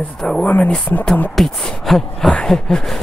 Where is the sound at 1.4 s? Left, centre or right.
Centre.